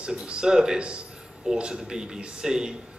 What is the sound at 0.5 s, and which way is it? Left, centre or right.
A man's voice, centre.